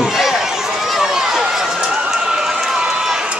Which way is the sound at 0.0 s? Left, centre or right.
Centre.